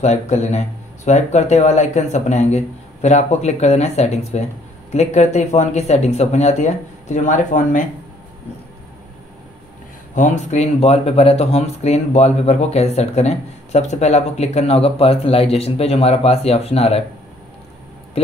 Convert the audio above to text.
Swipe कर लेना है। स्वाइप करते हुए वाला आइकन अपने आएंगे, फिर आपको क्लिक कर देना है सेटिंग्स पे। क्लिक करते ही फ़ोन की सेटिंग्स ओपन जाती है। तो जो हमारे फ़ोन में home screen wallpaper है, तो home screen wallpaper को कैसे सेट करें, सबसे पहले आपको क्लिक करना होगा पर्सनलाइजेशन पे, जो हमारा पास ये ऑप्शन आ रहा है।